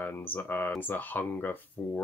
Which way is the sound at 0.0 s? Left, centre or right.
Left.